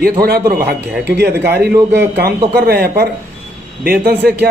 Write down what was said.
ये थोड़ा दुर्भाग्य है, क्योंकि अधिकारी लोग काम तो कर रहे हैं पर वेतन से क्या।